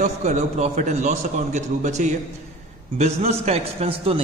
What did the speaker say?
Of कर रहे हो profit and loss account के थ्रू। बच्चे ये बिजनेस का एक्सपेंस तो नहीं।